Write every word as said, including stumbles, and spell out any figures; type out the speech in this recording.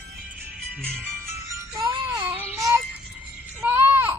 แม่แม่แม่